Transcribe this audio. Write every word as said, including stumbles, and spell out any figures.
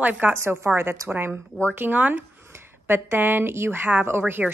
I've got so far. That's what I'm working on. But then you have over here